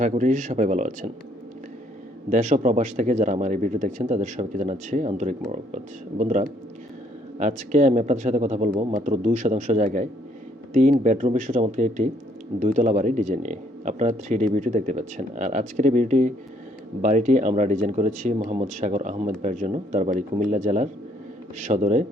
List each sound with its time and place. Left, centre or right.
0.0 s speech: right
2.3 s speech: right